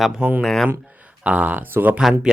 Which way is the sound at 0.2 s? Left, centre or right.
Right.